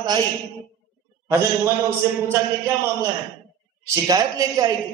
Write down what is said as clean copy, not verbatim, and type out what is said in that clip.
आई। हज़रत उमर ने उससे पूछा कि क्या मामला है, शिकायत लेके आई थी।